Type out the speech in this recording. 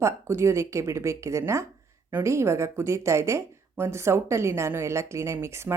ಕುದಿಯೋದಕ್ಕೆ ಬಿಡಬೇಕಿದನ್ನು. ನೋಡಿ, ಇವಾಗ ಕುದೀತಾ ಇದೆ. ಒಂದು ಸೌಟಲ್ಲಿ ನಾನು ಎಲ್ಲ ಕ್ಲೀನಾಗಿ ಮಿಕ್ಸ್.